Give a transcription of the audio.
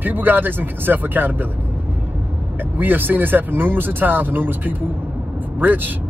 People got to take some self-accountability. We have seen this happen numerous of times to numerous people, rich,